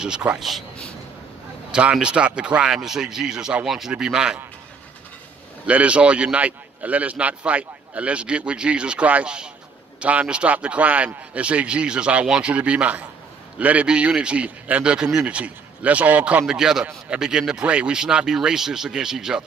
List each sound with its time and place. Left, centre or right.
0.0 s a man's voice: centre
0.4 s speech: centre
1.7 s a man's voice: centre
5.7 s a man's voice: centre
16.4 s a man's voice: centre